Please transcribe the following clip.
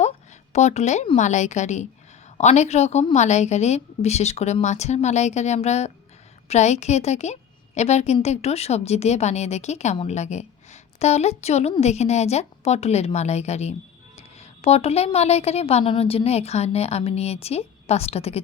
পটলের মালাইকারি। অনেক রকম মালাইকারি, বিশেষ করে মাছের মালাইকারি আমরা প্রায় খেয়ে থাকি। এবার কিন্তু একটু সবজি দিয়ে বানিয়ে দেখি কেমন লাগে। তাহলে চলুন দেখে নেওয়া যাক পটলের মালাইকারি। পটলের মালাইকারি বানানোর জন্য এখানে আমি নিয়েছি 5টা থেকে